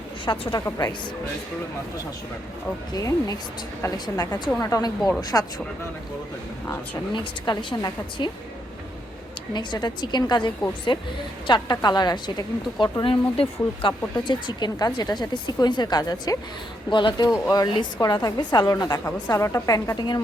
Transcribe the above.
700 টাকা price. Price পড়বে মাত্র 700 টাকা। ওকে, নেক্সট কালেকশন দেখাচ্ছি। ওনাটা অনেক বড়, 700। ওনাটা অনেক বড় থাকবে। আচ্ছা, নেক্সট কালেকশন দেখাচ্ছি। নেক্সট একটা চিকেন কাজের কোর্সের চারটা কালার আসছে। এটা কিন্তু কটনের মধ্যে ফুল কাপড়টা হচ্ছে চিকেন কাজ, যেটার সাথে সিকোয়েন্সের কাজ আছে। গলাতেও লেস করা থাকবে। সালোয়ারটা দেখাবো। সালোয়ারটা প্যান কাটিংয়ের।